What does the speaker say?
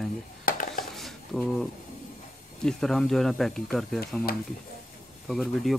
तो इस तरह हम जो है ना पैकिंग करते हैं सामान की। तो अगर वीडियो।